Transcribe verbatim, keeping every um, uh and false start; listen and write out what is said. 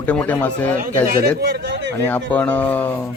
मोठे मोठे मासे कॅच झालेत आणि आपण.